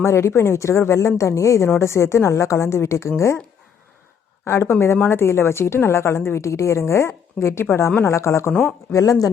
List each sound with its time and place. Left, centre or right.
0.0 s a woman's voice: left
4.4 s a woman's voice: left